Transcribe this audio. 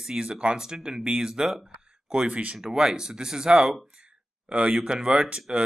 C is the constant and b is the coefficient of y. So this is how you convert